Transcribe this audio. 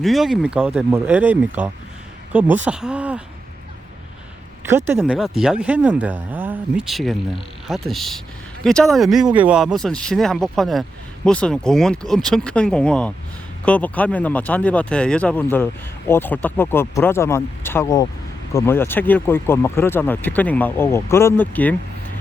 뉴욕입니까? 어디 뭐 LA입니까? 그 무슨 그때는 내가 이야기했는데 미치겠네. 하여튼 씨. 그 있잖아요. 미국에 와 무슨 시내 한복판에 무슨 공원, 엄청 큰 공원. 그 가면은 막 잔디밭에 여자분들 옷 홀딱 벗고 브라자만 차고 그 뭐야 책 읽고 있고 막 그러잖아요. 피크닉 막 오고 그런 느낌.